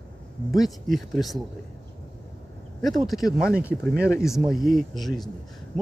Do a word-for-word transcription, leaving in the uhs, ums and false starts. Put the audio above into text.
Быть их прислугой. Это вот такие вот маленькие примеры из моей жизни.